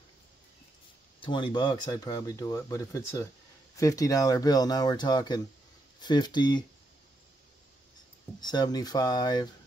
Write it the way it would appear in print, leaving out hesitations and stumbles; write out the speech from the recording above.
20 bucks, I'd probably do it. But if it's a $50 bill, now we're talking 50, 75.